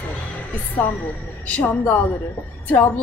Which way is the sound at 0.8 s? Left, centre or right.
Left.